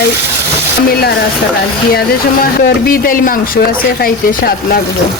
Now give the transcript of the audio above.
আমি লাড়াচাড়া দিয়া যে সময় চর্বি তেল মাংস আছে, খাইতে স্বাদ লাগবো।